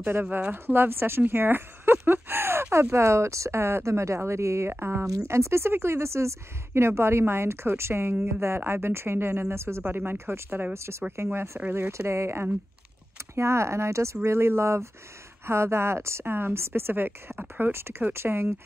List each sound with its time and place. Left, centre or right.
0.0 s a woman's voice: right
4.6 s a woman's voice: right
9.8 s a woman's voice: right
14.2 s a woman's voice: right
16.3 s a woman's voice: right